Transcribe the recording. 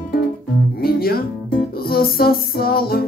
Меня засосало.